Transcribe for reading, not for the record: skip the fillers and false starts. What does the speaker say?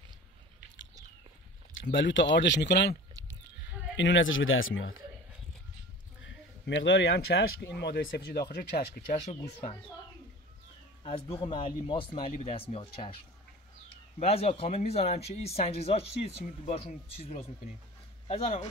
بلوط آردش می‌کنن، این نون ازش به دست میاد. مقداری هم چشک، این ماده سفید داخلش چشک، چشک گوسفند، از دوغ محلی، ماست محلی به دست میاد چشک. بعضیا کامنت می‌ذارن که این سنگریزا چیز باشون چیز درست می‌کنیم. از.